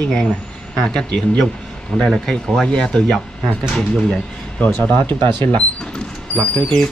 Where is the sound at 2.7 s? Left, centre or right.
Centre.